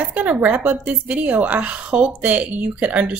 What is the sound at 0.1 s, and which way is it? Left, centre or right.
A woman's voice, right.